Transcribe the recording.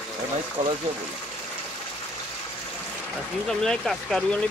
Nice colors here, boy. I seen something like cascaroo on the